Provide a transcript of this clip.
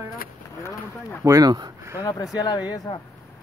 Mira la montaña. Bueno. Pueden apreciar la belleza.